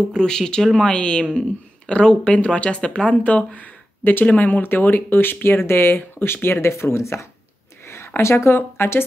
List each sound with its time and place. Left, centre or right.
0.1 s speech: centre; by 9.0 s left